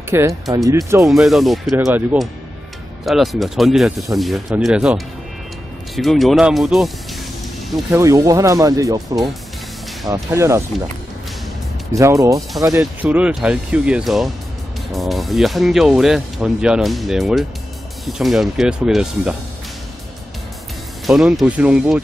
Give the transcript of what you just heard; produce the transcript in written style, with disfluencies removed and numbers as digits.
이렇게 한 1.5m 높이를 해가지고 잘랐습니다. 전지했죠. 전지해서 지금 요 나무도 쭉 해고 요거 하나만 이제 옆으로 살려놨습니다. 이상으로 사과대추를 잘 키우기 위해서 이 한겨울에 전지하는 내용을 시청자 여러분께 소개드렸습니다. 저는 도시농부.